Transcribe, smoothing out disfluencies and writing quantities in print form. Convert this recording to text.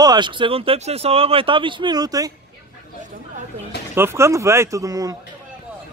Pô, acho que o segundo tempo vocês só vão aguentar 20 minutos, hein? Tô ficando velho todo mundo.